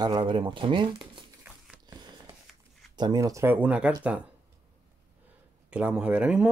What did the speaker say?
Ahora la veremos también. También nos trae una carta que la vamos a ver ahora mismo.